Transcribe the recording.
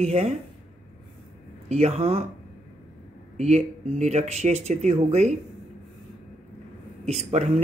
है, यहाँ ये निरक्षीय स्थिति हो गई, इस पर हमने।